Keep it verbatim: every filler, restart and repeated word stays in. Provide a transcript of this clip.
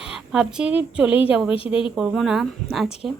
ভাবছি চলেই যাবো, বেশি দেরি করবো না আজকে।